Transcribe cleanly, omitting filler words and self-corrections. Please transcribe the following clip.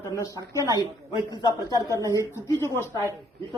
करणं शक्य नाही. मैत्रीचा प्रचार करणं हे चुकीची गोष्ट आहे. इथं.